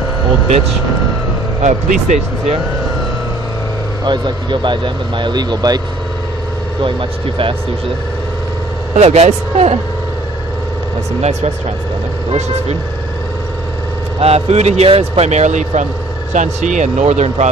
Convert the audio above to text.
Old bitch. Police stations here. I always like to go by them with my illegal bike. Going much too fast usually. Hello guys. There's some nice restaurants down there. Delicious food. Food here is primarily from Shanxi and northern